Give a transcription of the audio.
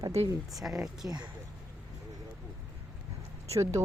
Подивіться, які чудові.